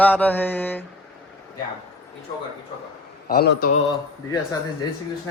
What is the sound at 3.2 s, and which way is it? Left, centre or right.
Speech, left.